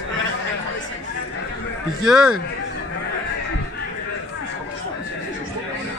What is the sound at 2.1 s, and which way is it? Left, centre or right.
Speech, centre.